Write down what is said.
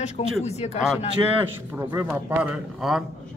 Confuzie ca și în Aceeași problemă apare an.